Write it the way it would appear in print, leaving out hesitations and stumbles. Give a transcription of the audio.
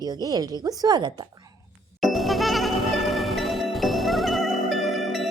ವಿಡಿಯೋಗೆ ಎಲ್ರಿಗೂ ಸ್ವಾಗತ.